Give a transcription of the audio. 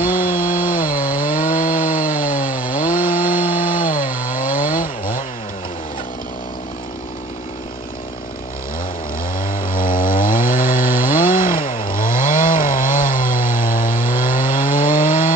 (no speech)